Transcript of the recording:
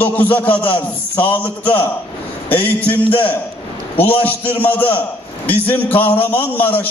9'a kadar sağlıkta, eğitimde, ulaştırmada bizim Kahramanmaraş.